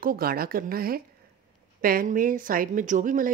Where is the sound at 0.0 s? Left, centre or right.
Right.